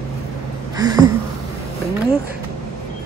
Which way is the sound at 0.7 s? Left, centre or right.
Centre.